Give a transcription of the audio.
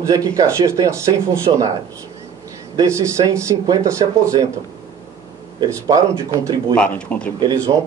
Vamos dizer que Caxias tenha 100 funcionários. Desses 100, 50 se aposentam. Eles param de contribuir. Param de contribuir. Eles vão.